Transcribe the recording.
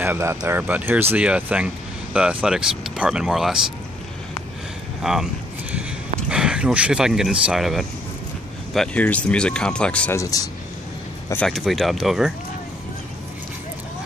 Have that there, but here's the thing, the athletics department, more or less. I'll see if I can get inside of it. But here's the music complex as it's effectively dubbed over.